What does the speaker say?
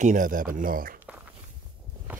Qina adhab an-nar.